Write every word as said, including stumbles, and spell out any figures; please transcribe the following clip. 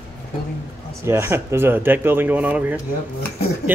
Building process. Yeah, there's a deck building going on over here. Yep.